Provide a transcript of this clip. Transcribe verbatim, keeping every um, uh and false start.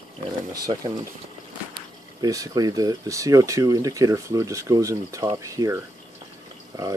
And then the second, basically the, the C O two indicator fluid just goes in the top here. Uh,